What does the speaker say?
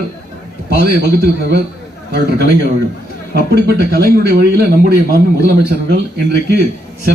பாதையை வகுத்திருந்தவர் டாக்டர் கலைஞர் அவர்கள். அப்படிப்பட்ட கலைஞருடைய வழியில நம்முடைய மாண்பு முதலமைச்சர்கள் இன்றைக்கு.